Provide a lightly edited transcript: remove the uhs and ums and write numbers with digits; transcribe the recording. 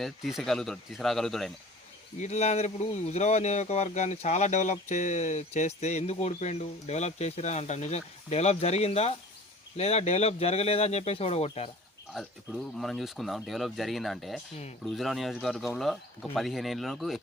తీసుకురాగలుగుతాడు ఆయన. ఈటల రాజేందర్ ఇప్పుడు హుజురాబాద్ నియోజకవర్గాన్ని చాలా డెవలప్ చేస్తే ఎందుకు ఓడిపోయిండు? డెవలప్ చేసిరా అంటారు. నిజం డెవలప్ జరిగిందా లేదా డెవలప్ జరగలేదా అని చెప్పేసి ఓడగొట్టారా? ఇప్పుడు మనం చూసుకుందాం, డెవలప్ జరిగిందంటే ఇప్పుడు హుజురాబాద్ నియోజకవర్గంలో ఒక 15 ఏళ్ళకు.